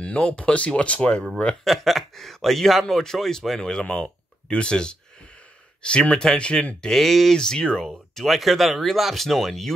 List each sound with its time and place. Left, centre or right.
0.0 s speech: left
1.6 s speech: centre
3.8 s speech: left
6.9 s speech: centre
7.3 s speech: centre